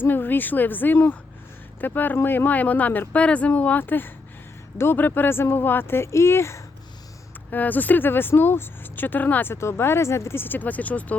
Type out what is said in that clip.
Ми ввійшли в зиму. Тепер ми маємо намір перезимувати, добре перезимувати і зустріти весну 14 березня 2026.